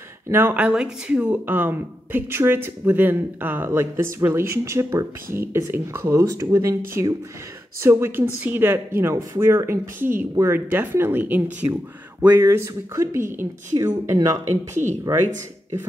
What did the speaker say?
Now, I like to picture it within like this relationship where P is enclosed within Q. So we can see that, you know, if we are in P, we're definitely in Q, whereas we could be in Q and not in P, right? If